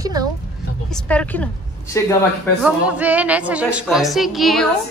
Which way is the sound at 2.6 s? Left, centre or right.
Centre.